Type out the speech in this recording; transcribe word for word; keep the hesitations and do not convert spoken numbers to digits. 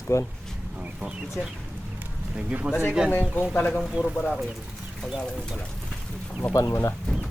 Kuan. Opo. Sir. Kasi Thank you po, Sir Jan. kung, may, kung talagang puro barako yan, pag-awak mo pala. Mapan mo na.